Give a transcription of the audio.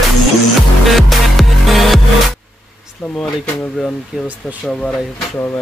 আসসালামু আলাইকুম এভরিওয়ান, কি অবস্থা সবার? I hope সবাই।